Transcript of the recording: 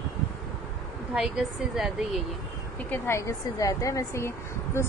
2.5 गज से ज़्यादा ही है ये, ठीक है, 2.5 गज से ज़्यादा है वैसे ये।